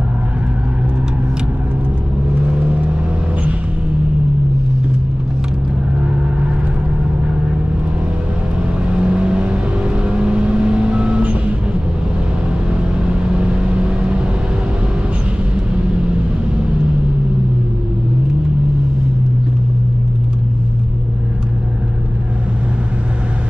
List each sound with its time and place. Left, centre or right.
2.3 s vehicle: right
8.8 s vehicle: right
12.9 s vehicle: right